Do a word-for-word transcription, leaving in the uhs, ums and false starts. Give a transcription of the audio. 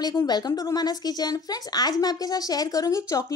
Welcome to Rumana's kitchen. Friends, आज मैं आपके साथ शेयर करूंगी चॉकलेट।